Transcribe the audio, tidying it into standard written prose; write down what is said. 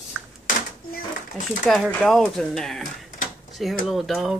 No. And she's got her dogs in there. See her little dog?